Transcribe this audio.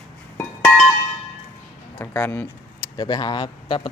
ทำการเดี๋ยวไปหาแท็บ